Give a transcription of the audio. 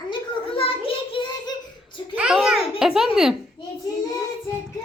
Anne kokulu. Efendim?